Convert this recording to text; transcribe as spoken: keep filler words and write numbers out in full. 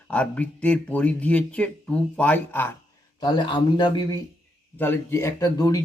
আর বৃত্তের পরিধি হচ্ছে টু পাই আর। তাহলে আমিনা বিবি, তাহলে যে একটা দড়ি।